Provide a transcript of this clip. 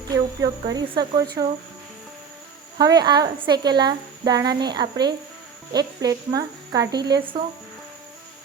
ઉપયોગ કરી શકો છો. હવે આ શેકેલા દાણાને આપણે એક પ્લેટમાં કાઢી લેશું.